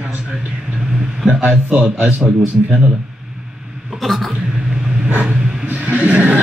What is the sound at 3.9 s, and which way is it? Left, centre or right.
Speech, centre.